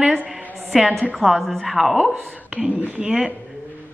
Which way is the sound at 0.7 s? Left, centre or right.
Centre.